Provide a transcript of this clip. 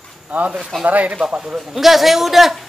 Nah, untuk sementara ini Bapak dulu. Enggak, saya udah.